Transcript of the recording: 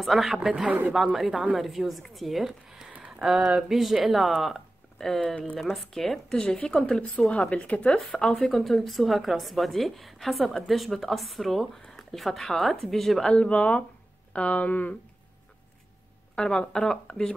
بس أنا حبيت هيدي بعد ما قريت عنها reviews كتير. بيجي لها المسكة، بتجي فيكم تلبسوها بالكتف أو فيكم تلبسوها cross body حسب قديش بتقصروا الفتحات. بيجي بقلبها أربع، بيجي.